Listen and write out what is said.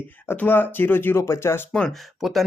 અથવા 0050 પણ પોતાની.